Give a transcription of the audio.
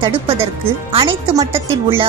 தடுப்பதற்கு அனைத்து மட்டத்தில் உள்ள